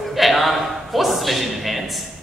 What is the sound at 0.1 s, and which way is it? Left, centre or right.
Speech, centre.